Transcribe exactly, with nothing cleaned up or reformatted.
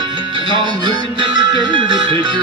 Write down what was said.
I caught 'em looking at your dirty picture.